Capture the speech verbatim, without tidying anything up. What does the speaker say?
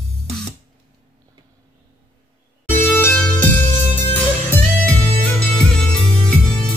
(no speech)